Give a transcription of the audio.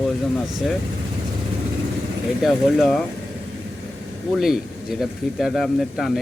প্রয়োজন আছে। এটা হলো পুলি, যেটা ফিতাটা আপনি টানে।